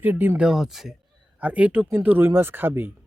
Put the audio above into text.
ডিম দেওয়া হচ্ছে। আর এই টোপ কিন্তু রুই মাছ খাবেই।